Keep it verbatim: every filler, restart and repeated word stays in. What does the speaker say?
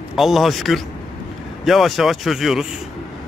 Allah'a şükür yavaş yavaş çözüyoruz.